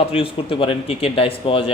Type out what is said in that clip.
পাত্র ইউজ করতে পারেন, কেকের ডাইস পাওয়া যায়।